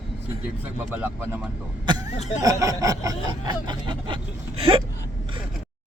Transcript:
Si James nagbabalak pa naman to.